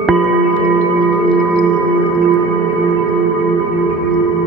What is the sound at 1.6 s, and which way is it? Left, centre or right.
Singing bowl, right.